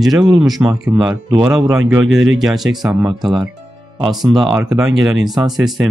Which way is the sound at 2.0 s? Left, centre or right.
Right.